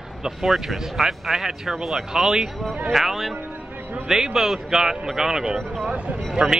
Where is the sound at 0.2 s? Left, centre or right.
Centre.